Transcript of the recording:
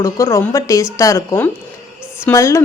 கொடுக்கும். ரொம்ப டேஸ்ட்டாக இருக்கும். ஸ்மெல்லும்.